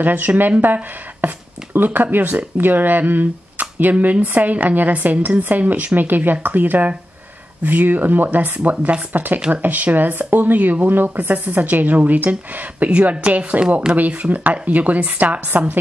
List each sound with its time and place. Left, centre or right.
0.0 s speech: right
2.0 s speech: right
8.5 s speech: right